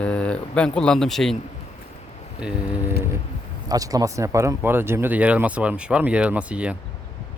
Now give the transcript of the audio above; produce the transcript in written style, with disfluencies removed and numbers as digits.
Ben kullandığım şeyin açıklamasını yaparım. Bu arada cebimde de yer elması varmış. Var mı yer elması yiyen?